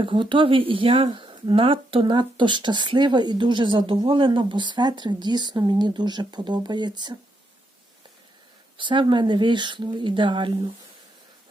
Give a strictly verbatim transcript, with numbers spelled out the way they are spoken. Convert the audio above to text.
Готовий, і я надто-надто щаслива і дуже задоволена, бо светрик дійсно мені дуже подобається. Все в мене вийшло ідеально.